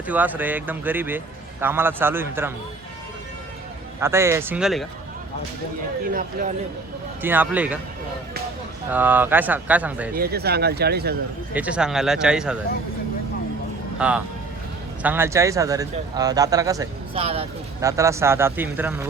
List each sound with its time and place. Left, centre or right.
0.1 s speech: centre
4.0 s speech: centre
6.1 s speech: right
7.2 s speech: centre
8.9 s speech: centre
10.2 s speech: right
11.5 s speech: centre
14.0 s speech: centre